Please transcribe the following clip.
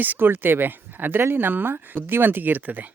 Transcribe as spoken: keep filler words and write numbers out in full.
ಕೊಳ್ತೇವೆ ಅದರಲ್ಲಿ ನಮ್ಮ ಬುದ್ಧಿವಂತಿಕೆ ಇರ್ತದೆ.